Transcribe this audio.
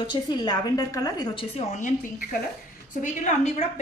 వచ్చేసి lavender colour, ఇది వచ్చేసి onion pink colour. So వీటిలో అన్ని కూడా.